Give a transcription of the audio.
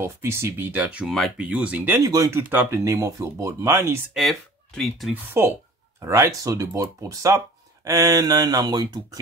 Of PCB that you might be using. Then you're going to tap the name of your board. Mine is F334, right? So the board pops up, and then I'm going to